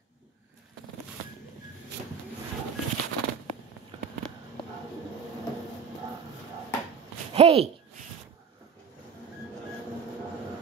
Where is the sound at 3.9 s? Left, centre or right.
Right.